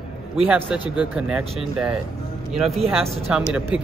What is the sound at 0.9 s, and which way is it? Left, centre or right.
Speech, centre.